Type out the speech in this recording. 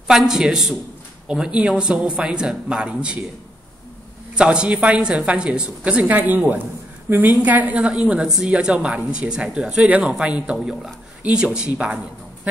番茄属，我们应用生物翻译成马林茄，早期翻译成番茄属，可是你看英文，明明应该按照英文的字义要叫马林茄才对啊，所以两种翻译都有啦。1978年哦。